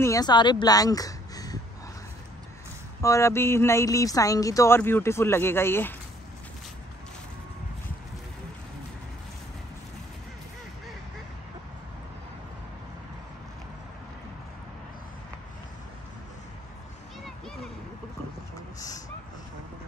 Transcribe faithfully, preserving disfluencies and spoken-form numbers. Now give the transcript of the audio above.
नहीं है, सारे ब्लैंक। और अभी नई लीव्स आएंगी तो और ब्यूटीफुल लगेगा ये।